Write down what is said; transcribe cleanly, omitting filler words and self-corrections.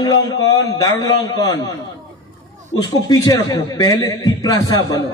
कौन, दारलोंग कौन, उसको पीछे रखो, पहले तिपरासा बनो।